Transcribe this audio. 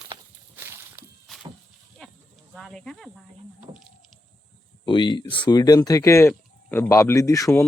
জাল এখানে লাগে না। ওই সুইডেন থেকে বাবলিদি সুমন।